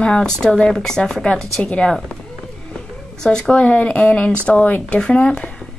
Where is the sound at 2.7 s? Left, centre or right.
Centre.